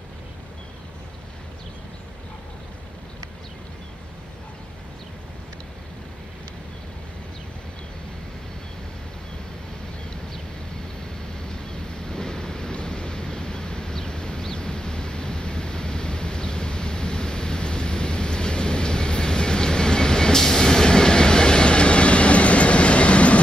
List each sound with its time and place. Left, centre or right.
12.1 s waves: centre